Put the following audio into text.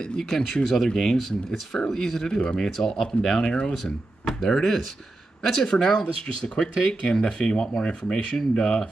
You can choose other games, and it's fairly easy to do. I mean, it's all up and down arrows, and there it is. That's it for now. This is just a quick take, and if you want more information,